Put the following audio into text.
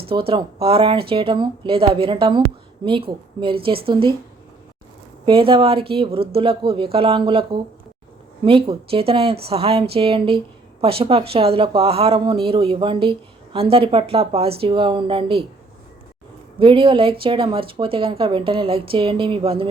స్తోత్రం పారాయణ చేయటము లేదా వినటము మీకు మేలు చేస్తుంది. పేదవారికి, వృద్ధులకు, వికలాంగులకు మీకు చేతనైనంత సహాయం చేయండి. పశుపక్షాదులకు ఆహారము, నీరు ఇవ్వండి. అందరి పట్ల పాజిటివ్గా ఉండండి. వీడియో లైక్ చేయడం మర్చిపోతే కనుక వెంటనే లైక్ చేయండి. మీ బంధు.